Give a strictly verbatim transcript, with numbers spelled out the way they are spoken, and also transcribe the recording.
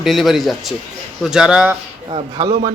Delivery যাচ্ছে। তো যারা ভালো মানে।